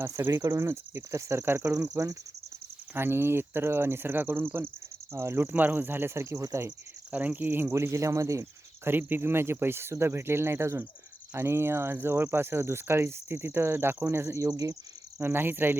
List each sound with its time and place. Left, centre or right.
0.3 s speech: right
2.9 s speech: right
5.1 s speech: right
5.5 s speech: right
7.1 s speech: right
7.7 s speech: right
8.8 s speech: right
14.3 s speech: right
15.2 s speech: right